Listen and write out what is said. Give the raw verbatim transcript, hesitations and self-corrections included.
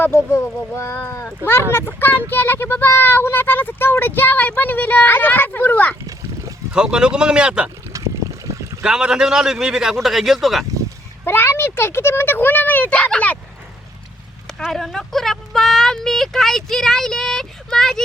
बाबा बाबा. मरणाचं काम केलं की बाबा, उन्हातानाचं तेवढं जेवाय बनविलं. अजून हात बुडवा. खाऊ का नको मग मी आता? कामाधंद्याहून आलोय की मी बी, काय कुठं काय गेलतो का? बरं, आम्ही काय किती म्हणते उन्हामध्ये तापलात. अरे नको रे बाबा, मी खायची राहिले माझी.